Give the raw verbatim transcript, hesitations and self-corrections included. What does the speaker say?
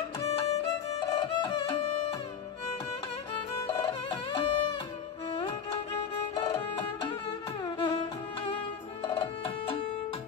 (no speech)